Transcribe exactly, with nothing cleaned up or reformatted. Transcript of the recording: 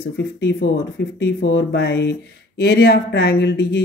Fifty four fifty four by area of triangle D.